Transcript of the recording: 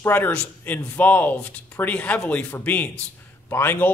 Spreaders involved pretty heavily for beans. Buying old